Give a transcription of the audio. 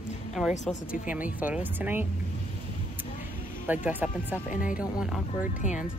And we're supposed to do family photos tonight, like dress up and stuff, and I don't want awkward tans.